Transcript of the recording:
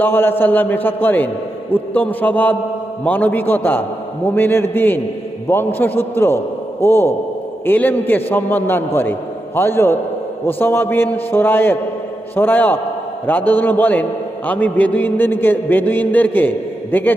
সাল্লাম এরশাদ করেন, উত্তম স্বভাব, মানবিকতা, মোমেনের দিন, বংশসূত্র ও এলেমকে সম্মান দান করে। হযরত ওসামা বিন সোরায়ক রাদিয়াল্লাহু বলেন, আমি বেদুইনদেরকে দেখে।